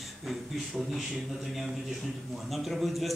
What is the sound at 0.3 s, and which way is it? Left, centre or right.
A man's voice, centre.